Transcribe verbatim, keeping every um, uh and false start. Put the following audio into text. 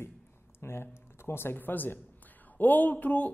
né? Que tu consegue fazer. Outro